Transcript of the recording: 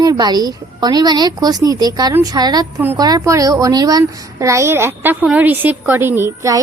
বাড়ি অনির্বাণের খোঁজ নিতে, কারণ সারা রাত ফোন করার পরেও অনির্বাণ রায়ের একটা ফোনও রিসিভ করেনি। রাই।